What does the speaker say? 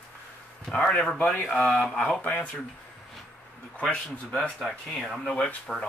All right, everybody. I hope I answered the questions the best I can. I'm no expert.